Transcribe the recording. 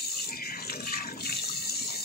(no speech)